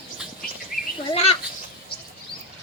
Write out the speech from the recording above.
Wala.